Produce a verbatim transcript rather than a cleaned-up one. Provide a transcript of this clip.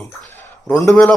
రెండు వేల.